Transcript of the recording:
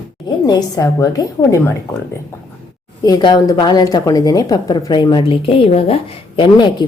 ಹೀಗೆ ನೈಸ್ ಆಗುವಾಗೆ ಉಂಡೆ ಮಾಡಿಕೊಳ್ಬೇಕು. ಈಗ ಒಂದು ಬಾಣಲೆ ತಗೊಂಡಿದ್ದೇನೆ ಪಪ್ಪರ್ ಫ್ರೈ ಮಾಡಲಿಕ್ಕೆ. ಇವಾಗ ಎಣ್ಣೆ ಹಾಕಿ.